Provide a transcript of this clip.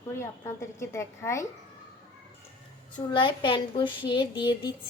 করি আপনাদেরকে দেখাই। চুলায় প্যান বসিয়ে দিয়ে দিচ্ছি।